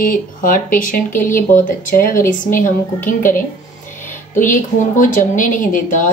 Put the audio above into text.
Heart patient के लिए बहुत अच्छा है। अगर इसमें हम कुकिंग करें तो ये खून को जमने नहीं देता।